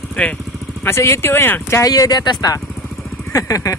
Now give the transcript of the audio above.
Masuk YouTube nya. Cahaya di atas star.